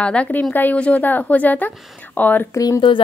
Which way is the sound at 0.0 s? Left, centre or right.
Left.